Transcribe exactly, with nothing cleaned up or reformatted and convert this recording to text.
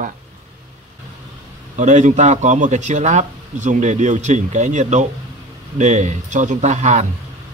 Ở đây chúng ta có một cái chiếc láp dùng để điều chỉnh cái nhiệt độ để cho chúng ta hàn.